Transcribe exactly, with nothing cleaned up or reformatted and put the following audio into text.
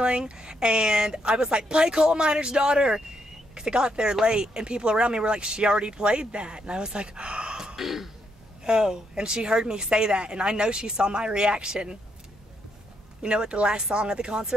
And I was like, play Coal Miner's Daughter, because I got there late, and people around me were like, she already played that. And I was like, oh. And she heard me say that, and I know she saw my reaction. You know what the last song of the concert